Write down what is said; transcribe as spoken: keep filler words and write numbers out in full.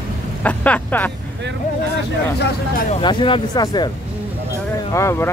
National disaster tayo. National disaster. Ah, barangay.